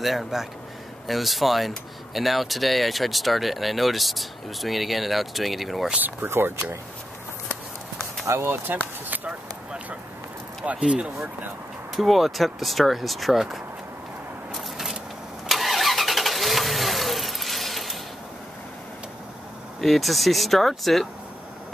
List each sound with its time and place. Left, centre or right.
0.0 s speech: centre
6.2 s speech: right
8.3 s speech: right
10.6 s speech: right
11.9 s speech: centre
15.4 s vehicle: centre
19.8 s speech: centre